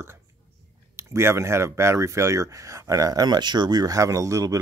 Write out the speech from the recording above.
We haven't had a battery failure, and I'm not sure, we were having a little bit